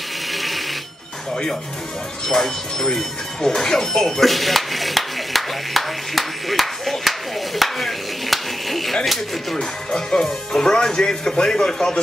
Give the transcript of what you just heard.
Oh, he only did one, twice, three, four. Come on, man. 1, 2, 3, 4. Come on, man. And he gets the three. LeBron James complaining about a call.